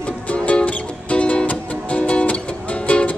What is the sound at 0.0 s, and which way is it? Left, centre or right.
Music, left.